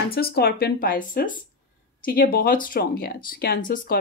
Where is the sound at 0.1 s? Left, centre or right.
Left.